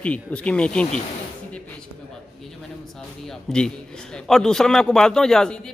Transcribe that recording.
की, उसकी मेकिंग की। सीधे पेच की मैं बात, ये जो मैंने मिसाल दी आपको जी। और दूसरा मैं आपको बात बताऊँ। सीधे।